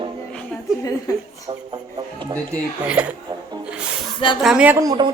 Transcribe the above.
দিতেই পারো। আমি এখন মোটামুটি।